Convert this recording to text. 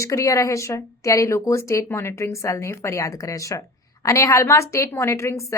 નિષ્ક્રિય રહે છે, ત્યારે લોકો સ્ટેટ મોનિટરિંગ સેલને ફરિયાદ કરે છે અને હાલમાં સ્ટેટ મોનિટરિંગ